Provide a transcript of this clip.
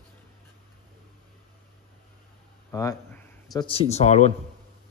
Đấy, rất xịn sò luôn.